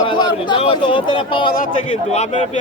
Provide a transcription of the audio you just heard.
না, অতটা পাওয়া যাচ্ছে কিন্তু আপনার।